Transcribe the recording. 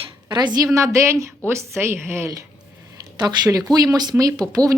Разів на день ось цей гель. Так що лікуємось ми по повній.